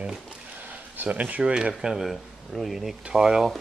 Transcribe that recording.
So entryway, you have kind of a really unique tile.